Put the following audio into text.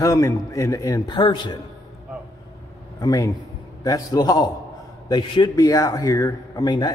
Come in person. Oh. I mean, that's the law. They should be out here. I mean,